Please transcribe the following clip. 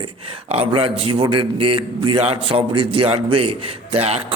আপনার জীবনের নেক বিরাট সমৃদ্ধি আনবে। তা।